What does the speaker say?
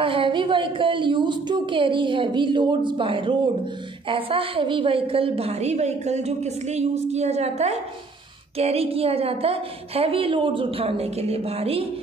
Heavy vehicle used to carry heavy loads by road. ऐसा heavy vehicle, भारी vehicle जो किस लिए यूज किया जाता है, कैरी किया जाता है हैवी लोड्स उठाने के लिए, भारी।